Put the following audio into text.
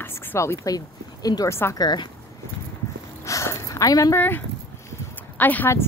Masks while we played indoor soccer. I remember I had